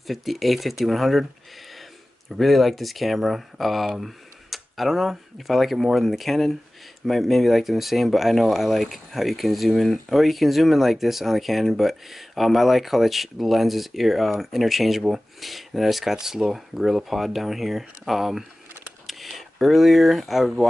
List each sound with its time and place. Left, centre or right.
0.0 s speech: centre
2.2 s speech: centre